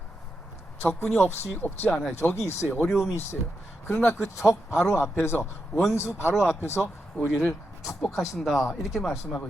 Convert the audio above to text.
적군이 없지 않아요. 적이 있어요. 어려움이 있어요. 그러나 그 적 바로 앞에서, 원수 바로 앞에서 우리를 축복하신다, 이렇게 말씀하고.